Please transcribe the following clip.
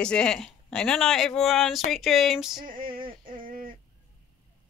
Is it? Night night, everyone. Sweet dreams.